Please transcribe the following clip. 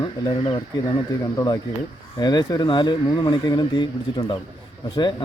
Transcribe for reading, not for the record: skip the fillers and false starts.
എല്ലാവരും കൂടെ വർക്ക് ചെയ്താണ് തീ കൺട്രോളാക്കിയത്. ഏകദേശം ഒരു 4-3 മണിക്കെങ്കിലും തീ പിടിച്ചിട്ടുണ്ടാവും. പക്ഷേ.